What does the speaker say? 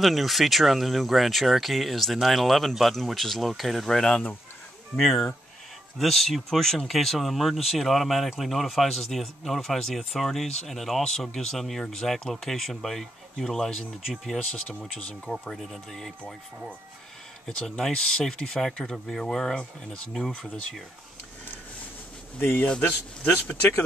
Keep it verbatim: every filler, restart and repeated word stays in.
Another new feature on the new Grand Cherokee is the nine eleven button, which is located right on the mirror. This you push in case of an emergency, it automatically notifies the, notifies the authorities, and it also gives them your exact location by utilizing the G P S system, which is incorporated into the eight point four. It's a nice safety factor to be aware of, and it's new for this year. The, uh, this, this particular